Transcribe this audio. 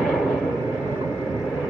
(no speech)